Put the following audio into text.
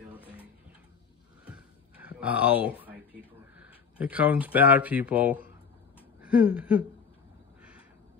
Building. You wanna watch me Ow. fight people? Here comes bad people.